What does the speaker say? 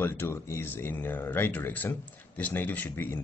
To is in right direction. This negative should be in.